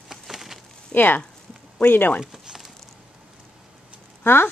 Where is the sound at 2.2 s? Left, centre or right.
Centre.